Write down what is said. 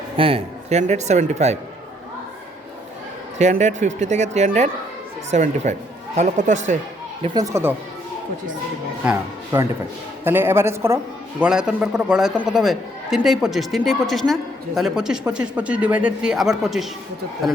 হ্যাঁ, 375, 350 থেকে 375, তাহলে কত আসছে? ডিফারেন্স কত? 25। হ্যাঁ, 25। তাহলে এভারেজ করো, গড় আয়তন বের করো। গড় আয়তন কত হবে? তিনটেই 25, তিনটেই 25 না? তাহলে 25, 25, 25 ডিভাইডেড 3, আবার 25, তাহলে।